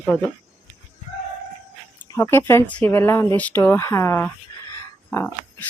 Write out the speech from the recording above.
Okay friends, ಇವೆಲ್ಲ ಒಂದಿಷ್ಟು.